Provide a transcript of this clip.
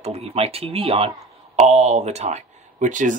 To leave my TV on all the time, which is